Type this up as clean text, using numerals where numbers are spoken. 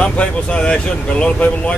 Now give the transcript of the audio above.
Some people say they shouldn't, but a lot of people like.